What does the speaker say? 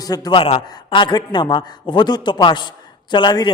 દ્વારા આ ઘટનામાં વધુ તપાસ ચલાવી.